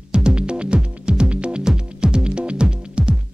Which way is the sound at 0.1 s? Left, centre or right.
Right.